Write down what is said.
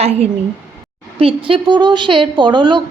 কাহিনী। পিতৃপুরুষের পরলোক।